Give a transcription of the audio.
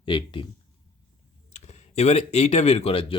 18। এবারে এইটা বের করার জন্য।